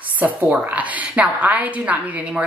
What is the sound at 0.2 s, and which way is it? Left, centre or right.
A woman's voice, centre.